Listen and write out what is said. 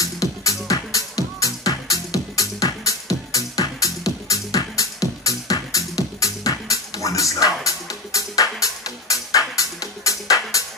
When is now?